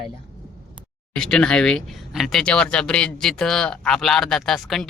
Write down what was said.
Western highway आणि त्याच्यावरचा bridge, जिथं आपला अर्धा तास कंटिन्यू.